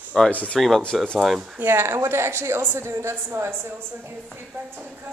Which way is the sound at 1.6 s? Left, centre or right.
Right.